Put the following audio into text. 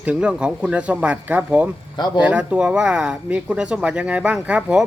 ถึงเรื่องของคุณสมบัติครับผม ครับผม แต่ละตัวว่ามีคุณสมบัติยังไงบ้างครับผม